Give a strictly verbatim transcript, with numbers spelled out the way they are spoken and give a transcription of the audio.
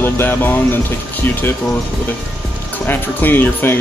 Little dab on, then take a Q-tip or with a, after cleaning your finger.